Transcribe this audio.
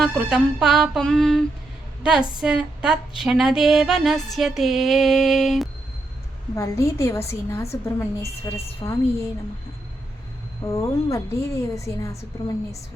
కృతం పాపం తస్య తత్క్షణదేవ నశ్యతే. వల్లీ దేవసేన సుబ్రహ్మణ్యేశ్వర స్వామియే నమః. ఓం వల్లీ దేవసేన సుబ్రహ్మణ్యేశ్వర.